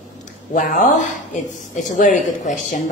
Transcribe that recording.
Well, it's a very good question.